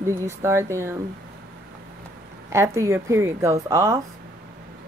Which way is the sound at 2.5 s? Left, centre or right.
Centre.